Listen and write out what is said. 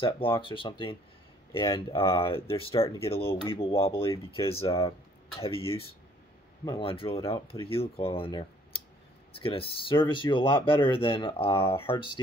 Set blocks or something, and they're starting to get a little weeble wobbly because heavy use. You might want to drill it out and put a helicoil in there. It's going to service you a lot better than hard steel.